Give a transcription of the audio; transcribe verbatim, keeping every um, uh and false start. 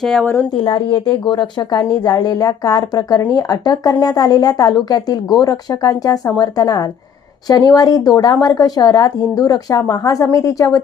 विषयावरून तिलारी येथे गोरक्षकांनी जाळलेल्या कार प्रकरणी अटक करण्यात आलेल्या तालुक्यातील गोरक्षकांच्या समर्थनार्थ शनिवारी दोडामार्ग शहरात हिंदू रक्षा महासमितीच्या वतीने.